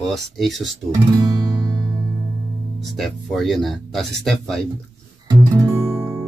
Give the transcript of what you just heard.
Tapos A sus 2. Step 4 yun ha. Tapos step 5.